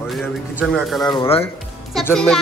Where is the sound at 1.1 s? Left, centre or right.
Centre.